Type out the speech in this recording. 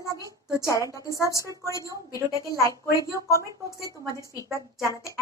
লাগে তো চ্যানেলটাকে সাবস্ক্রাইব করে দিও, ভিডিওটাকে লাইক করে দিও, কমেন্ট বক্সে তোমাদের ফিডব্যাক জানাতে।